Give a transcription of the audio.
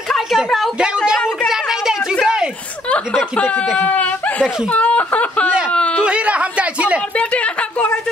खाय के हमरा गे गे उकटा नहीं दै छी गे। देखी देखी देखी देखी, ले तू ही रह, हम जाइ छी ले। हमर बेटे एना करै।